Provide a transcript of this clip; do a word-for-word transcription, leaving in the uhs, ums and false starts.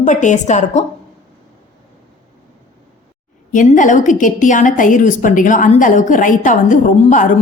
டேஸ்ட்டாக இருக்கும். எந்த அளவுக்கு கெட்டியான தயிர் யூஸ் பண்ணுறீங்களோ அந்த அளவுக்கு ரைத்தா வந்து ரொம்ப அருமை.